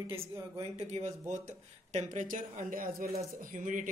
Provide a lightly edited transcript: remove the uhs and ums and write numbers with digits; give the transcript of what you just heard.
It is going to give us both temperature and as well as humidity.